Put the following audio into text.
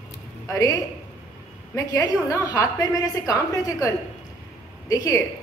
अरे मैं कह रही हूँ ना, हाथ पैर मेरे ऐसे कांप रहे थे कल। देखिए।